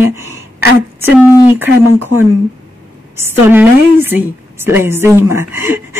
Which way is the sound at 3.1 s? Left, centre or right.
Centre.